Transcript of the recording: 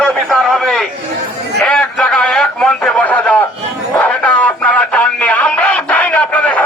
বিচার হবে, এক জায়গায় এক মঞ্চে বসা যাক, সেটা আপনারা চাননি, আমরাও চাই না আপনাদের।